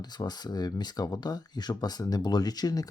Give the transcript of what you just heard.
Десь у вас міська вода, і щоб у вас не було лічильника.